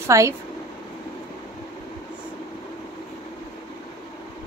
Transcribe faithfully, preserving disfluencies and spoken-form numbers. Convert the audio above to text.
Five.